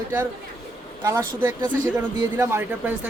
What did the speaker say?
এটার কালার শুধু একটা আছে, সেখানে দিয়ে দিলাম। আর এটার প্রাইস।